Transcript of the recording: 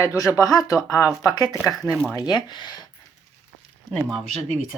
Дуже багато, а в пакетиках немає. Нема вже, дивіться.